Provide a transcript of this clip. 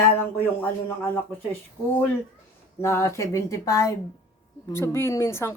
Bayaran ko yung ano ng anak ko sa school na 75. Sabihin minsan.